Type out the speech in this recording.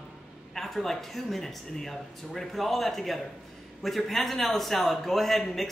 After like 2 minutes in the oven. So we're gonna put all that together. With your panzanella salad, go ahead and mix